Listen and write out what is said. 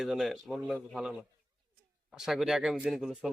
এই জন্য মন মেজাজ ভালো না। আশা করি আগামী দিনগুলো সুন্দর।